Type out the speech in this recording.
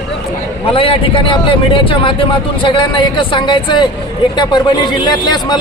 मला या ठिकाणी आपल्या मीडियाच्या माध्यमातून सगळ्यांना एकच सांगायचं आहे, एकट्या परभणी जिल्ह्यातल्याच मला.